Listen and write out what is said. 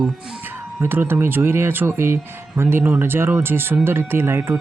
મિત્રો, તમે જોઈ રહ્યા છો એ મંદિરનો નજારો, જે સુંદર રીતે લાઇટો.